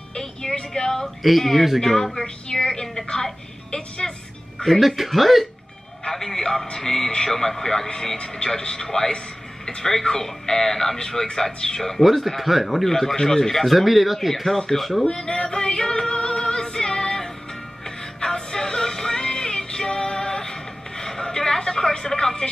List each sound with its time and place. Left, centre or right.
0.2 s a sound: centre
1.2 s a woman's voice: centre
4.6 s speech: centre
6.0 s a man's voice: centre
12.0 s speech: centre
12.8 s speech: centre
13.7 s speech: centre
14.3 s speech: centre
14.8 s speech: centre
15.0 s female singing: left
17.8 s music: centre